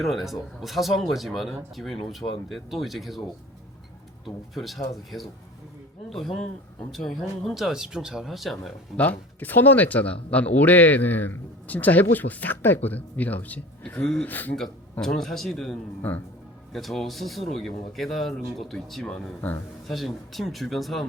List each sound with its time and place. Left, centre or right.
0.0 s speech: centre
4.5 s speech: centre
9.0 s speech: left
15.0 s speech: centre
16.0 s speech: left
16.7 s speech: centre